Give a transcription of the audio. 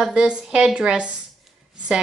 Of this headdress section.